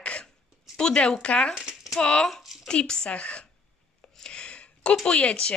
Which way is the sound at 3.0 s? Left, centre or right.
Left.